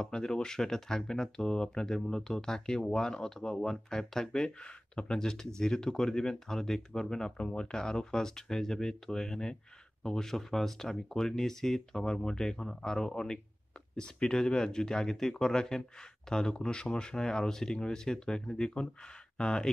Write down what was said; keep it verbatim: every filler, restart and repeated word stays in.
আপনাদের অবশ্য এটা থাকবে না, তো আপনাদের মূলত থাকে ওয়ান অথবা ওয়ান ফাইভ থাকবে। তো আপনার জাস্ট জিরোতে করে দিবেন, তাহলে দেখতে পারবেন আপনার মোবাইলটা আরও ফাস্ট হয়ে যাবে। তো এখানে অবশ্য ফাস্ট আমি করে নিয়েছি, তো আমার মোবাইলটা এখন আরও অনেক স্পিড হয়ে যাবে। আর যদি আগে থেকে করে রাখেন তাহলে কোনো সমস্যা নাই, আরও সেটিং রয়েছে। তো এখানে দেখুন।